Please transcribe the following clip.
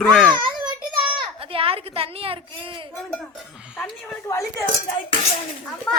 அது யாருக்கு தண்ணியா இருக்கு? தண்ணி இவனுக்கு வலிக்க. அம்மா.